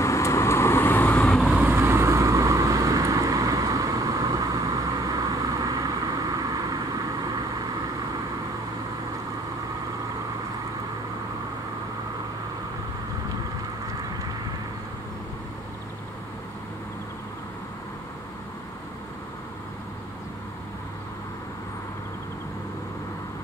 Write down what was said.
(no speech)